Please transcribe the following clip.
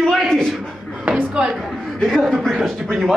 Издеваетесь? Нисколько. И как-то прикажете понимать?